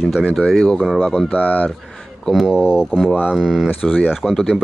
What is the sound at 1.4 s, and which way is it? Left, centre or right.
Speech, left.